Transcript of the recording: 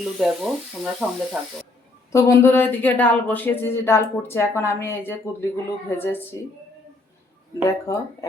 দেবো, তোমরা সঙ্গে থাকো। তো বন্ধুরা, এদিকে ডাল বসিয়েছি, যে ডাল ফুটছে। এখন আমি এই যে কুদলিগুলো ভেজেছি, দেখো।